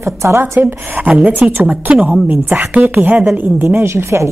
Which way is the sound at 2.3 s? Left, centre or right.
Right.